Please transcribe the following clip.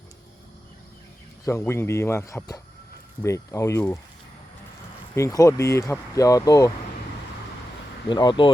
เครื่องวิ่งดีมากครับ เบรกเอาอยู่ วิ่งโคตรดีครับเกียร์ออโต้ เป็นออโต้